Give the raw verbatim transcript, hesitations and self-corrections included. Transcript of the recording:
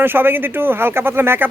সবাই কিন্তু একটু হালকা পাতলা মেকআপ।